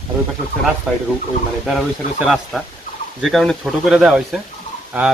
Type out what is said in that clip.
আর ওই পাশে হচ্ছে রাস্তা, এটা ওই মানে বেড়ার ওই সাইডে হচ্ছে রাস্তা, যে কারণে ছোট করে দেওয়া হয়েছে। আর